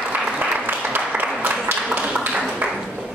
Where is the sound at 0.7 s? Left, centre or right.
Right.